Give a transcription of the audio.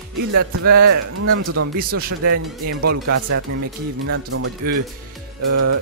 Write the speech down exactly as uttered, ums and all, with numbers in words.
Illetve nem tudom biztosra, de én Balukát szeretném még hívni, nem tudom, hogy ő ö,